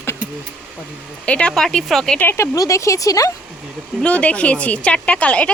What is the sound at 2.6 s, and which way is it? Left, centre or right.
Speech, left.